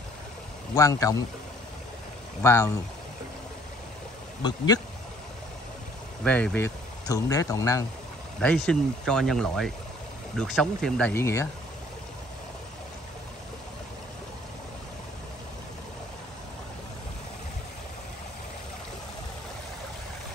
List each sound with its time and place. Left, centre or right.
0.7 s speech: centre
2.4 s speech: centre
4.4 s speech: centre
6.2 s speech: centre